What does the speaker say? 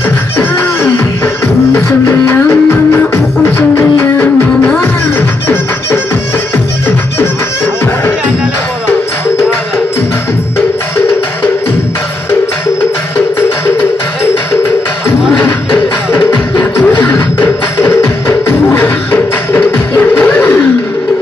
சொல்றியா மாமா, சொல்றியா மாமா.